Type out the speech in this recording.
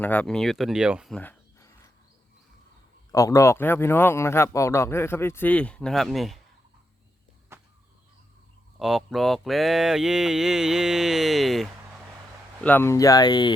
นะครับ มีอยู่ต้นเดียวนะ ออกดอกแล้วพี่น้องนะครับ ออกดอกแล้วครับ FC นะครับนี่ ออกดอกแล้วเย่เย่เย่ ลำไย